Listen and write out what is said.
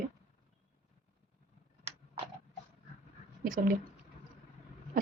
Mix करून घेऊ.